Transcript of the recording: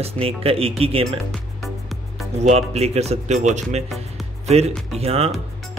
Snake का एक ही game है, वो आप प्ले कर सकते हो वॉच में। फिर यहाँ।